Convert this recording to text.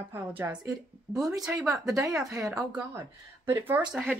I apologize. Let me tell you about the day I've had. Oh, God. But at first I had